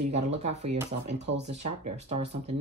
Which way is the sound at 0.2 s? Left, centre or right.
Right.